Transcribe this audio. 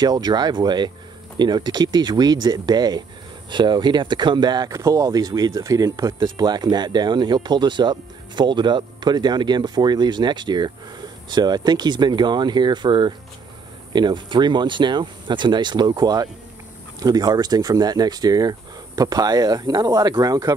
Shell driveway, you know, to keep these weeds at bay. So he'd have to come back, pull all these weeds if he didn't put this black mat down, and he'll pull this up, fold it up, put it down again before he leaves next year. So I think he's been gone here for, you know, 3 months now. That's a nice loquat. He'll be harvesting from that next year. Papaya, not a lot of ground cover.